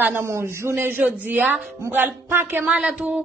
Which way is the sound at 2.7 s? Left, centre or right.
Centre.